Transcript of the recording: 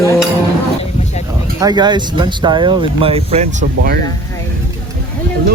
Hi guys, lunch tayo with my friends sa bar. Hello.